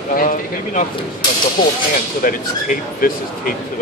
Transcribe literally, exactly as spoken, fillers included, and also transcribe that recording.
Uh, maybe not the, like the whole hand, so that it's taped. This is taped to the.